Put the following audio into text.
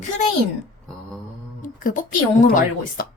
크레인 아. 그 뽑기용으로 알고 있어.